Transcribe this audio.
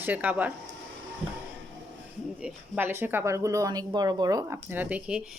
Cover, বালিশের কাভারগুলো অনেক বড় বড়, আপনারা দেখে।